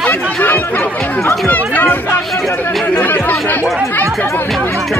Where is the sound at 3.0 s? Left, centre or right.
Left.